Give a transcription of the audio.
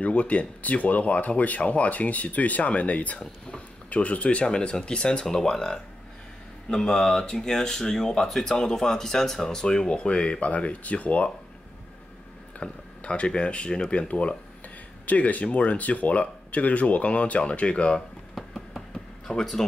如果点激活的话，它会强化清洗最下面那一层，就是最下面那层第三层的碗篮。那么今天是因为我把最脏的都放在第三层，所以我会把它给激活。看到它这边时间就变多了，这个是默认激活了，这个就是我刚刚讲的这个，它会自动。